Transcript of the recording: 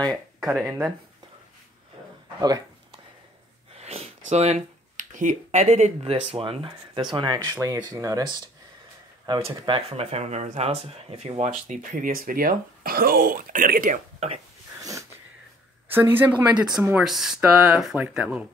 I cut it in then? Okay. So then he edited this one. This one actually, if you noticed, we took it back from my family member's house. If you watched the previous video. Oh, I gotta get down. Okay. So then he's implemented some more stuff, like that little